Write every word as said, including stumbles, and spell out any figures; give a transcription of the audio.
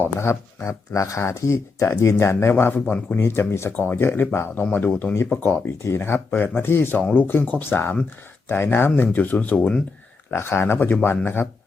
นะครับนะครับ ราคาที่จะยืนยันได้ว่าฟุตบอลคู่นี้จะมีสกอร์เยอะหรือเปล่าต้องมาดูตรงนี้ประกอบอีกทีนะครับ เปิดมาที่ สอง ลูกครึ่งครบ สาม จ่ายน้ำ หนึ่งจุดศูนย์ศูนย์ ราคาณปัจจุบันนะครับ